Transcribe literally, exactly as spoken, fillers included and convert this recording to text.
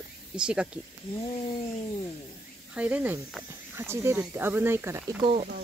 石垣。入れないみたい。蜂出るって危ないから行こう。